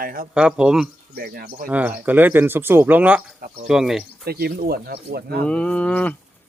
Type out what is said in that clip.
ครับ ครับผม แบกหญ้าบ่ค่อยสบาย ก็เลยเป็นสูบๆลงเนาะ ครับผม ช่วงนี้ แต่กี้มันอ้วนครับอ้วน อืม